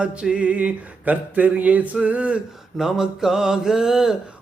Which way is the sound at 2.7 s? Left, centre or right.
Centre.